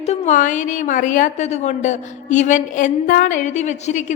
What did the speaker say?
എഴുത്തും വായനയും അറിയാത്തതുകൊണ്ട് ഇവൻ എന്താണ് എഴുതി വച്ചിരിക്കുന്നത്?